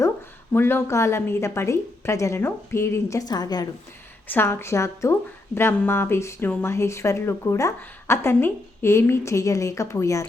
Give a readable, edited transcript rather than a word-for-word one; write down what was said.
ముల్లోకాల మీద పడి ప్రజలను పీడించసాగాడు. సాక్షాత్తు బ్రహ్మ, విష్ణు, మహేశ్వరులు కూడా అతన్ని ఏమీ చెయ్యలేకపోయారు.